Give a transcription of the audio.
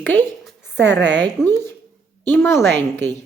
Середній і маленький.